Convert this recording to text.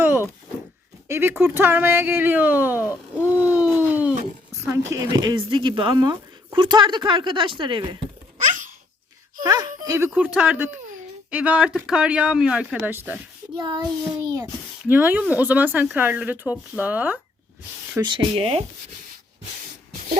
Evi kurtarmaya geliyor. Oo, sanki evi ezdi gibi ama kurtardık arkadaşlar evi. Heh, evi kurtardık. Eve artık kar yağmıyor arkadaşlar. Yağıyor. Yağıyor mu? O zaman sen karları topla köşeye.